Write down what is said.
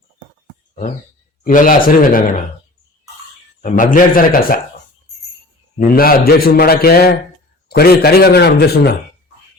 ಇವೆಲ್ಲ ಸರಿನಾ ಗಂಗಣ್ಣ? ಮೊದ್ಲು ಹೇಳ್ತಾರೆ ಕೆಲಸ. ನಿನ್ನ ಅಧ್ಯಕ್ಷ ಮಾಡೋಕ್ಕೆ ಕರಿ ಕರಿ ಗಂಗಣ್ಣ ಅಧ್ಯಕ್ಷನ.